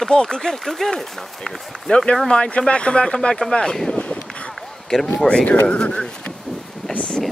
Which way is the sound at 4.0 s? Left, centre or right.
Left.